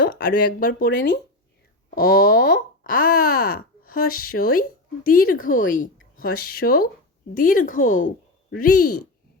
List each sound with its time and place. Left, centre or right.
0.0 s speech: left